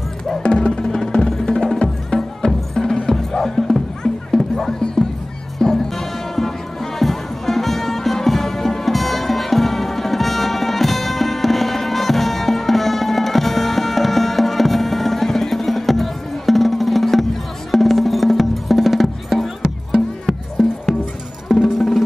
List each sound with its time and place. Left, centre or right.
0.4 s music: left; by 19.5 s centre
21.5 s music: centre